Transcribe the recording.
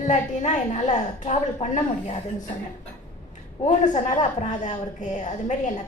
இல்லாட்டினா என்னால் ட்ராவல் பண்ண முடியாதுன்னு சொன்னேன். ஓன்னு சொன்னார். அப்புறம் அது அவருக்கு அதுமாரி என்னை.